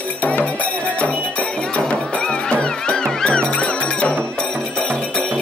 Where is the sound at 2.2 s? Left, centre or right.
Centre.